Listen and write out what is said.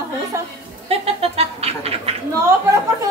Usa. No, pero porque.